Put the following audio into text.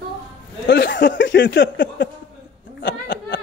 Yan na. Saan ba?